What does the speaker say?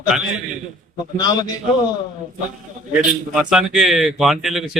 కానీ ఒక 4-5 మొత్తానికి క్వాంటిటీలకు.